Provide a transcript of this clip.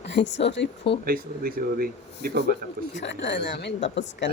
Ay, sorry po. Ay, sorry, sorry. Di pa ba tapos yun? Kala namin tapos ka.